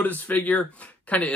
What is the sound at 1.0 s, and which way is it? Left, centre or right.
Speech, left.